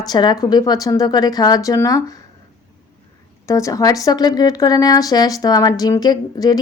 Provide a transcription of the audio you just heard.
বাচ্চারা খুবই পছন্দ করে খাওয়ার জন্য। তো white chocolate great করে নেওয়া শেষ। তো আমার dream cake ready.